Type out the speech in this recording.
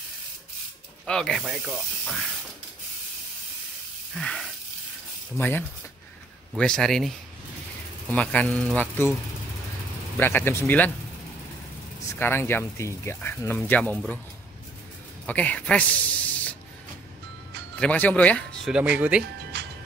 Oke, Pak Eko. Lumayan. Gue hari ini memakan waktu berangkat jam 9. Sekarang jam 3, 6 jam Om Bro. Oke, fresh. Terima kasih Om Bro ya sudah mengikuti.